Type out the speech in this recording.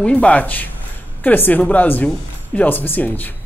O embate. Crescer no Brasil já é o suficiente.